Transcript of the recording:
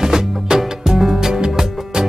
(no speech)